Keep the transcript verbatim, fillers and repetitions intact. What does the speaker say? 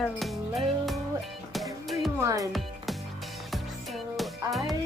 Hello everyone. So I